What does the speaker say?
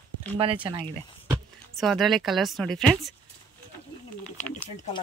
ತುಂಬಾ ಚೆನ್ನಾಗಿದೆ. ಸೊ ಅದರಲ್ಲೇ ಕಲರ್ಸ್ ನೋಡಿ friends. Different different colour.